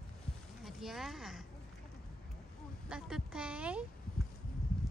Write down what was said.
아리야, 따뜻해?